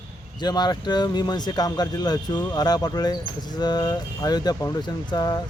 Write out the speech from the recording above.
जय महाराष्ट्र. मी मनसे कामगार जिल्हा सचिव आरा पाटोळे, तसेच अयोध्या फाउंडेशनचा.